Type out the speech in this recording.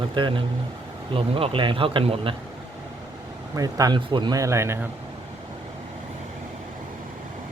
มอเตอร์นั้นลมก็ออกแรงเท่ากันหมดนะ ไม่ตันฝุ่นไม่อะไรนะครับ